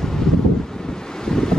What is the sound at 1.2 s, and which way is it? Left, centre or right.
Wind, centre.